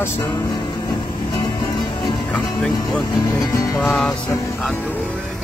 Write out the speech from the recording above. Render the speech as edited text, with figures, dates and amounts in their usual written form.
Canto enquanto o tempo passa, a dor.